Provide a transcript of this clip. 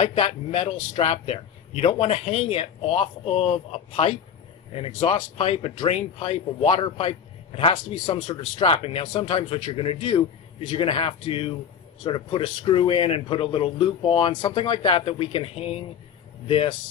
Like that metal strap there. You don't want to hang it off of a pipe, an exhaust pipe, a drain pipe, a water pipe. It has to be some sort of strapping. Now, sometimes what you're going to do is you're going to have to sort of put a screw in and put a little loop on, something like that, that we can hang this.